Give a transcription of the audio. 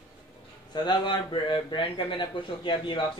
सदाबहार ब्रांड का मैंने आपको शो किया। अभी आपसे।